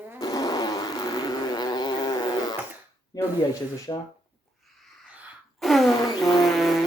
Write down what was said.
Nie obijajcie, Zosia.